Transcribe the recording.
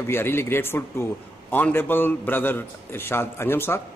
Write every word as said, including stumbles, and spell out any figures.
We are really grateful to Honorable Brother Irshad Anjum Sahab.